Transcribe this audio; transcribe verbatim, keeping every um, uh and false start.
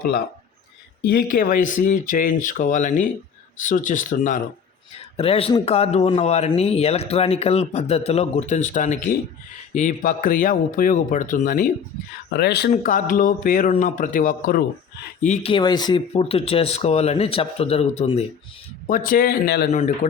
EKYC చేయించుకోవాలని సూచిస్తున్నారు. Ration card ఉన్న వారిని ఎలక్ట్రానికల్ పద్ధతిలో గుర్తించడానికి ఈ ప్రక్రియ ఉపయోగపడుతుందని, రేషన్ కార్డులో పేరున్న ప్రతి ఒక్కరూ ఈకేవైసీ పూర్తి చేసుకోవాలని చెప్పడం జరుగుతుంది. వచ్చే నెల నుండి కూడా.